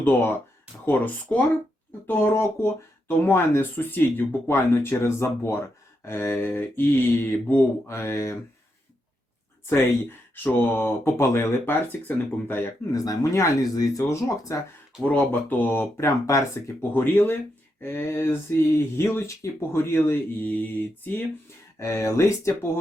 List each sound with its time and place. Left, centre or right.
0.0 s speech: left
9.6 s speech: left
12.9 s speech: left
15.0 s speech: left
16.9 s speech: left
21.8 s speech: left